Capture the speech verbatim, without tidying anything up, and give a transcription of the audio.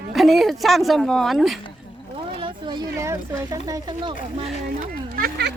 อันนี้ช่างสมอน โอ้ยเราสวยอยู่แล้ว สวยข้างในข้างนอกออกมาเลยเนาะ